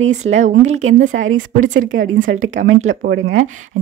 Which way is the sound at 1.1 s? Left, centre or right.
Right.